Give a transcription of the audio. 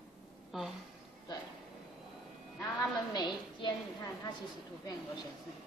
哦。对。然后他们每一间，你看它其实图片有显示。